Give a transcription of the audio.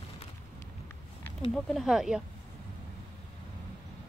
I'm not going to hurt you.